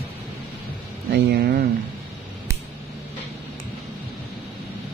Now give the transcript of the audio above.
Ayan.